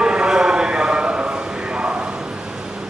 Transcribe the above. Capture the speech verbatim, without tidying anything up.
ಮೊರೆ ಹೋಗಬೇಕಾದಂಥ ಪರಿಸ್ಥಿತಿ ನಿರ್ಮಾಣ.